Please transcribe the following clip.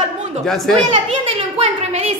El mundo. Ya sé. Voy a la tienda y lo encuentro y me dice,